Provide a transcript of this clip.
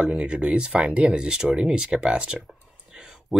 All we need to do is find the energy stored in each capacitor. We